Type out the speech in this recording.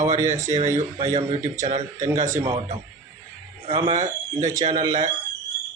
வியாபாரிய சேவை மையம் YouTube channel, Tenkasi மாவட்டம். நாம் இந்த சேனலில்.